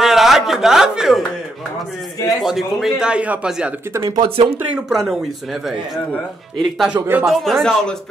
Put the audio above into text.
Será que dá, fio? Vamos ver. Vocês podem comentar aí, rapaziada, porque também pode ser um treino pra não isso, né, velho? Tipo, ele que tá jogando bastante. Eu dou umas aulas.